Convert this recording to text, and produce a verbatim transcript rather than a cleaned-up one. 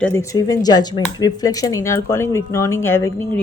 দেখছো। Even judgement, reflection, inner calling, reckoning, awakening.